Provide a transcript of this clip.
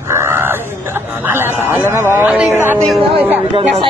आलं ना भाऊ.